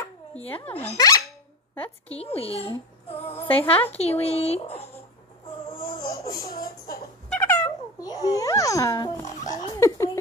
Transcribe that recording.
Yeah. That's Kiwi. Say hi, Kiwi. Yeah.